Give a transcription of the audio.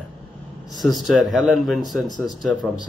Sister Helen Vincent sister from